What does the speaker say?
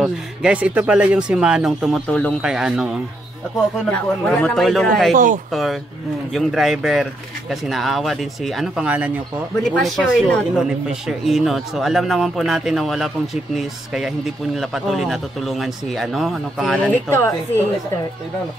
Guys, ito pala yung si Manong tumutulong kay ano. Ako nagkuan. Tumutulong kay Hector, yung driver. Kasi naawa din si, ano pangalan niyo po? Bonifacio Inot. Bonifacio Inot. So alam naman po natin na wala pong jeepneys, kaya hindi po nila patuloy natutulungan si ano pangalan nito? Si Hector.